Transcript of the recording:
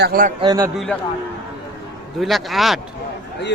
1 লাখ না, 2 লাখ 8। 2 লাখ 8।